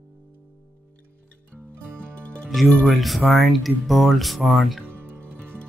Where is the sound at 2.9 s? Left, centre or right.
Centre.